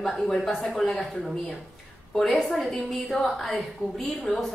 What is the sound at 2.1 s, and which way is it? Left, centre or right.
A woman's voice, centre.